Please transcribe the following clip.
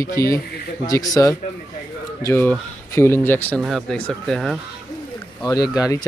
की जिक्सर जो fuel injection है आप देख सकते हैं। और ये गाड़ी।